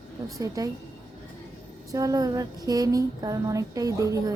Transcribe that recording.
তো সেটাই, চলো এবার খেয়ে নিই, কারণ অনেকটাই দেরি হয়ে।